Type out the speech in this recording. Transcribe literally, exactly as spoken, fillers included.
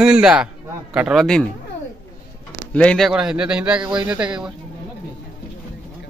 सुनील दा कटरा दिन ले हिंदे একবার, হিন্দে হিন্দে একবার, হিন্দে একবার।